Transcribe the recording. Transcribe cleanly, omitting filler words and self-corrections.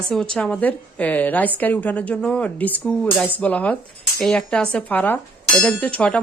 আছে হচ্ছে আমাদের রাইস কারি উঠানোর জন্য ডিস্কু রাইস বলা হয়। এই একটা আছে ফাড়া, এটার ভিতরে 6টা।